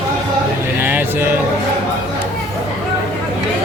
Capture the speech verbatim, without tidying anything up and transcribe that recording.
લઈને આવ્યા છે.